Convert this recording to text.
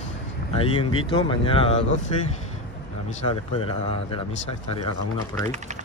Ahí invito mañana a las 12, la misa, después de la misa, estaré a la 1 por ahí.